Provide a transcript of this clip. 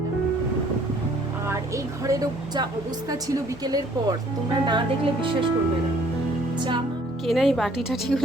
আর এই ঘরেরও যা অবস্থা ছিল বিকেলের পর, তোমরা না দেখলে বিশ্বাস করবে না। জামা কেনাই বাটি টাটিগুলো।